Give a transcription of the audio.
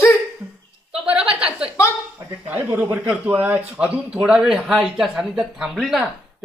तो बरोबर करतोय. अगं काय बरोबर करतोय? अजून थोडा वेळ हा हिच्या सानिध्यात थांबली ना.